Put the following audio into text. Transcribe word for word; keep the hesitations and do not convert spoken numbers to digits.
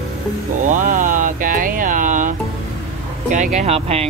của cái cái cái hộp hàng.